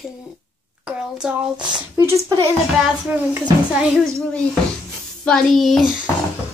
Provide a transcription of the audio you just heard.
Girl doll. We just put it in the bathroom because we thought it was really funny.